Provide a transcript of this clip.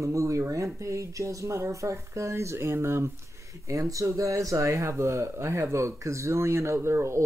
The movie Rampage, as a matter of fact, guys, and so guys, I have a gazillion other